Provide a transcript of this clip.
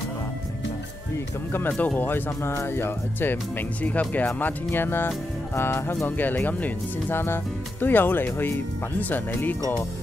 明白。咦，咁今日都好開心啦，又即係名師級嘅阿 Martin Yan 啦，啊香港嘅李金聯先生啦，都有嚟去品嚐你呢個。